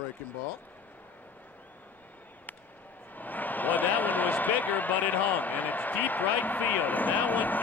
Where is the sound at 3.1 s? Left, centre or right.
Left.